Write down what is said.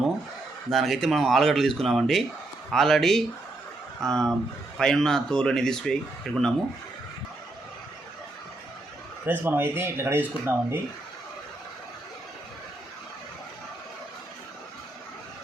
దానికైతే మనం ఆలుగడ్డలు తీసుకున్నామండి. ఆల్రెడీ పైన తోలు అనేది తీసి పెట్టుకున్నాము. ఫ్రెండ్స్, మనం అయితే ఇట్లా కడిగేసుకుంటున్నామండి.